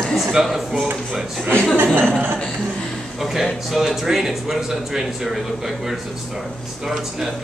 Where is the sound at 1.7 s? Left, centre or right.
Right.